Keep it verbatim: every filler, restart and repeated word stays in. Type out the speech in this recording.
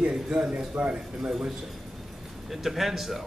He had a gun, that's violent, no matter what you say. It depends, though.